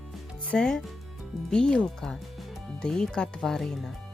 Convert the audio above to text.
Це білка, дика тварина.